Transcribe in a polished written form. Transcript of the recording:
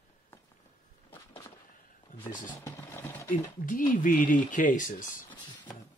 And this is in DVD cases.